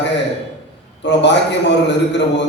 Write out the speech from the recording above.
பாக்கியம் அவர்கள் இருக்கிற போது.